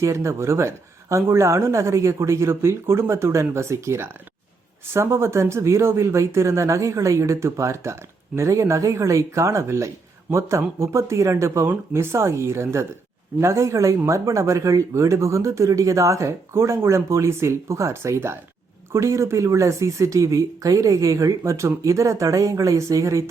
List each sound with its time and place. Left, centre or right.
0.0 s speech: right